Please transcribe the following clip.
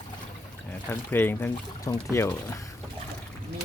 ทั้งเพลงทั้งท่องเที่ยว